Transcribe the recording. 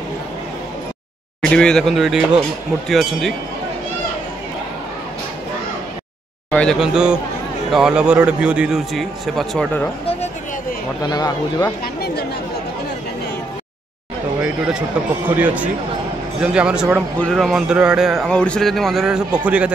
ଏଠି ବି ଦେଖନ୍ତୁ, ଏଠି ବି ମୂର୍ତ୍ତି ଅଛନ୍ତି। ଭାଇ ଦେଖନ୍ତୁ, ଏଟା ଅଲ୍ ଓଭର ଗୋଟେ ଭ୍ୟୁ ଦେଇଦେଉଛି ସେ ପଛପଟର। ବର୍ତ୍ତମାନ ଆମେ ଆଗକୁ ଯିବା। ତ ଭାଇ, ଏଇଠି ଗୋଟେ ଛୋଟ ପୋଖରୀ ଅଛି। ଯେମିତି ଆମର ସେପଟେ ପୁରୀର ମନ୍ଦିର ଆଡ଼େ, ଆମ ଓଡ଼ିଶାରେ ଯେମିତି ମନ୍ଦିରରେ ସବୁ ପୋଖରୀ।